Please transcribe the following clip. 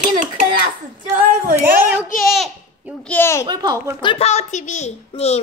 여기는 클래스 쩔고요. 네, 여기에 꿀파워, 꿀파워. 꿀파워 TV님.